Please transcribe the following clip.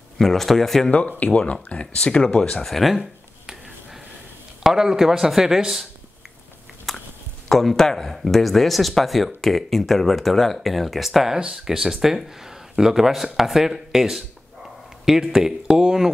Me lo estoy haciendo y bueno, sí que lo puedes hacer, ¿eh? Ahora lo que vas a hacer es contar desde ese espacio intervertebral en el que estás, que es este, lo que vas a hacer es irte un